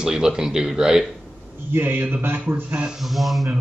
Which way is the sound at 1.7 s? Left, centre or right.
Right.